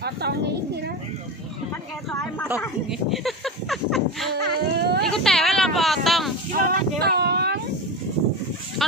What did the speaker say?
Otonge iki ra. Kan ketok ae matane. Iku tewel apa otong? Otong.